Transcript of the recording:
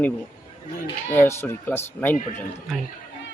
নিব, sorry, class 9 পর্যন্ত। 9।